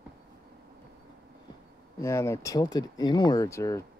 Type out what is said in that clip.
Yeah, and they're tilted inwards or